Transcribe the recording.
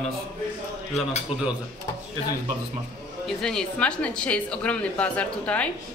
Dla nas po drodze. Jedzenie jest bardzo smaczne. Jedzenie jest smaczne, dzisiaj jest ogromny bazar tutaj.